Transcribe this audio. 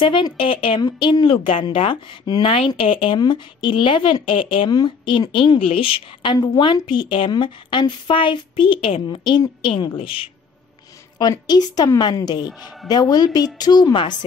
7 a.m. in Luganda, 9 a.m., 11 a.m. in English, and 1 p.m. and 5 p.m. in English. On Easter Monday, there will be two masses.